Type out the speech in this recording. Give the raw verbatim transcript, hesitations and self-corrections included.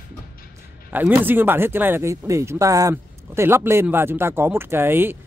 Đấy, nguyên zin nguyên bản hết. Cái này là cái để chúng ta có thể lắp lên và chúng ta có một cái.